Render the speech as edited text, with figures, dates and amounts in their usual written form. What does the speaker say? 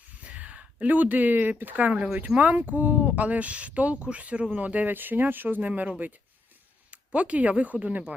Люди підкармлюють мамку, але ж толку ж все одно 9 щенят, що з ними робить? Поки я виходу не бачу.